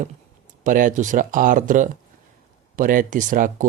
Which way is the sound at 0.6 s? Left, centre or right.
Right.